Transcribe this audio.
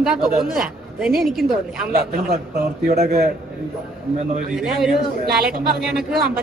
എന്താ തോന്നുക, അത് തന്നെ എനിക്കും തോന്നി. അമ്മ അത്തരം പ്രവൃത്തിയോടൊക്കെ അമ്മ എന്നുള്ള രീതിയിൽ അങ്ങനെ ഒരു ലാലേട്ടൻ പറഞ്ഞ കണക്ക്.